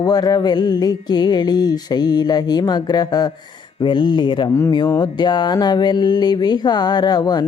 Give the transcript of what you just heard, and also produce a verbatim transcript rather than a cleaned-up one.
ಸರೋವರವೆಲ್ಲಿ ಕೇಳಿ ಶೈಲ ಹಿಮಗೃಹವೆಲ್ಲಿ ರಮ್ಯೋದ್ಯಾನವೆಲ್ಲಿ ವಿಹಾರವನು.